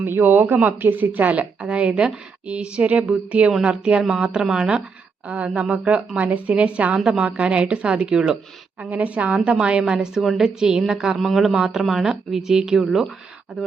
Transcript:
യോഗം അഭ്യസിച്ചാൽ, അതായത് ഈശ്വര ബുദ്ധിയെ ഉണർത്തിയാൽ മാത്രമാണ് നമുക്ക് മനസ്സിനെ ശാന്തമാക്കാനായിട്ട് സാധിക്കുകയുള്ളൂ. അങ്ങനെ ശാന്തമായ മനസ്സുകൊണ്ട് ചെയ്യുന്ന കർമ്മങ്ങൾ മാത്രമാണ് വിജയിക്കുകയുള്ളൂ.